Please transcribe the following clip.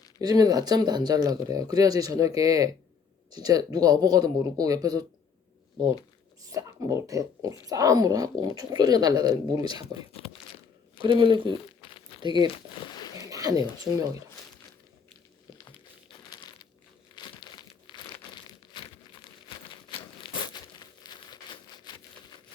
요즘에는 낮잠도 안 잘라 그래요. 그래야지 저녁에 진짜 누가 업어가도 모르고 옆에서 뭐 싸움으로 하고 뭐 총소리가 날라다니는 모르게 자버려. 그러면은 되게 편안해요. 숙면이라.